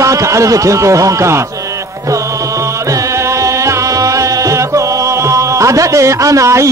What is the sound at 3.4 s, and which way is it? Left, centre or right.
Music, right.